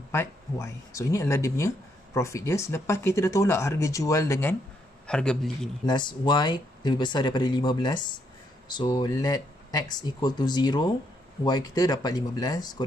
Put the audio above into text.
4Y. So ini adalah dia punya profit dia selepas kita dah tolak harga jual dengan harga beli ni. Last, Y lebih besar daripada 15. So let X equal to 0, Y kita dapat 15.